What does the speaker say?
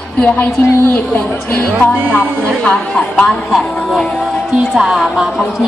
เพื่อให้ที่นี่เป็นที่ต้อนรับนะคะแขกบ้านแขกเมืองที่จะมาท่องเที่ยว